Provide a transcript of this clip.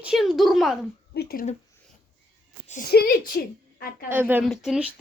İçin durmadım. Bitirdim. Sizin için arkadaşlar. Ben bütün işte.